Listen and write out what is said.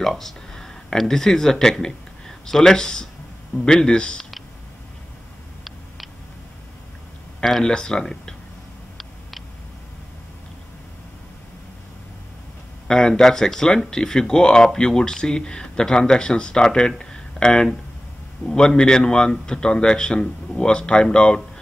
Deadlocks. And this is a technique. So let's build this and let's run it. And that's excellent. If you go up, you would see the transaction started and 1 million one the transaction was timed out.